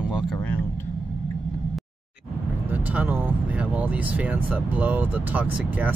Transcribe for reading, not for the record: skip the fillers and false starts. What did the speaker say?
Walk around. We're in the tunnel. They have all these fans that blow the toxic gas.